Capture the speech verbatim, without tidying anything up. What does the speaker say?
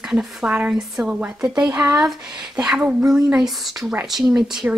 Kind of flattering silhouette that they have. They have a really nice stretchy material.